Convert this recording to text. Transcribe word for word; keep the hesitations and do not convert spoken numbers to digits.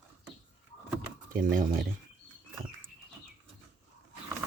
เขียนแนวใหม่เลยครับ